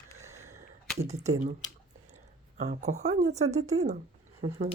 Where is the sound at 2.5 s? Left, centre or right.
Right.